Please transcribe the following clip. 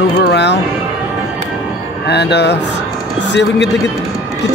Maneuver around and see if we can get